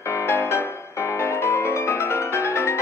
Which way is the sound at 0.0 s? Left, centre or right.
Left.